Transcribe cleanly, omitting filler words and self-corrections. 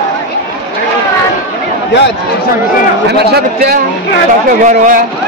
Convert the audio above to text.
Ya,